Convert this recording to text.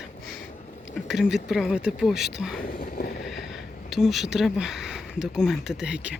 Крім відправити пошту. Тому що треба документи деякі.